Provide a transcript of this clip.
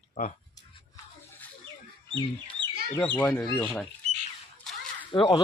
এইবিলাক হোৱাই নাই, অহা নাই।